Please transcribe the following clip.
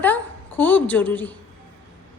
খুব জরুরি।